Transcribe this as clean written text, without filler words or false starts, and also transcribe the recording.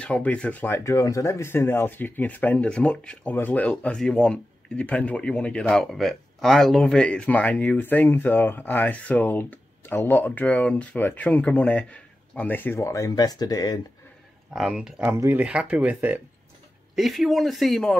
Hobbies, it's like drones and everything else. You can spend as much or as little as you want. It depends what you want to get out of it. I love it. It's my new thing. So I sold a lot of drones for a chunk of money, and this is what I invested it in, and I'm really happy with it. If you want to see more